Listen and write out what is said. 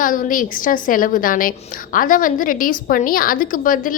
அது வந்து எக்ஸ்ட்ரா செலவு தானே. அதை வந்து ரெடியூஸ் பண்ணி அதுக்கு பதில்.